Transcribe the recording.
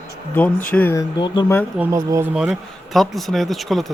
Dondurma olmaz, boğazım ağrıyor. Tatlısına ya da çikolata.